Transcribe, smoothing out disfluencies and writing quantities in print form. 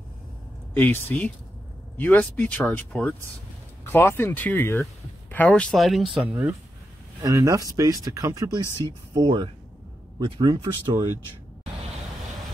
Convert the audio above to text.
AC, USB charge ports, cloth interior, power sliding sunroof, and enough space to comfortably seat four with room for storage.